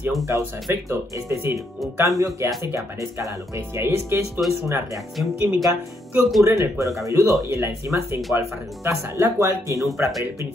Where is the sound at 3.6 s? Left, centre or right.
Right.